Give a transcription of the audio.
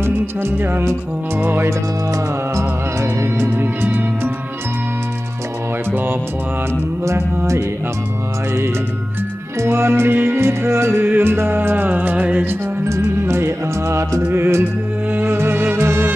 ฉันยังคอยได้ คอยปลอบขวัญและให้อภัย วันนี้เธอลืมได้ฉันไม่อาจลืมเธอ